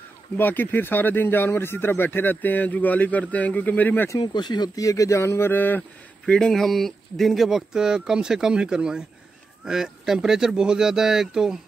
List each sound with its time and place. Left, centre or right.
0.4 s speech: left
4.7 s speech: left
5.5 s speech: left
6.2 s speech: centre